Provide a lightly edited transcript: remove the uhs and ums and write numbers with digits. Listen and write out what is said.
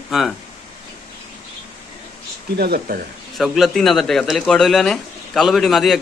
হ্যাঁ। 3000 টাকা। সবগুলো 3000 টাকা। তাহলে কয়টা হইলো এনে? কালো বেটি মাদি।